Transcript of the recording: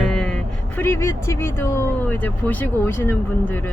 네, 프리뷰 TV도 이제 보시고 오시는 분들은.